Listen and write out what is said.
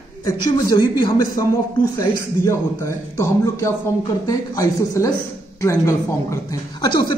Actual में जब भी हमें sum of two sides दिया होता है तो हम लोग क्या फॉर्म करते हैं, एक isosceles triangle form करते हैं। अच्छा, उससे